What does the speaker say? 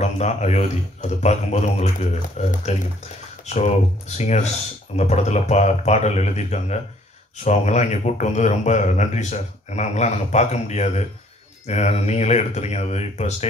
படம் தான் அயோத்தி. அது பார்க்கும்போது உங்களுக்கு தெரியும். ஸோ சிங்கர்ஸ் அந்த படத்தில் பாடல் எழுதியிருக்காங்க. ஸோ அவங்கெல்லாம் இங்கே கூப்பிட்டு வந்தது ரொம்ப நன்றி சார். ஏன்னா அவங்களாம் நாங்கள் பார்க்க முடியாது, நீங்களே எடுத்துறீங்க. அது இப்போ ஸ்டே.